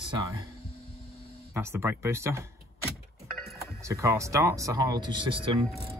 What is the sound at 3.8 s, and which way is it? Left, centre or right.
Speech, centre.